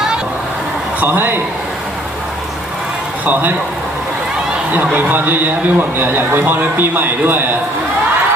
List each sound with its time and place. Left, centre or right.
1.0 s a man's voice: right
4.9 s a man's voice: right